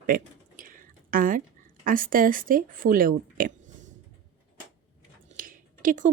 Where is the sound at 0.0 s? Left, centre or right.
Right.